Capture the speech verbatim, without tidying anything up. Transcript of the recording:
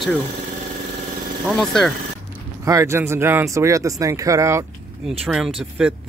Two. Almost there. All right, Jens and John, so we got this thing cut out and trimmed to fit.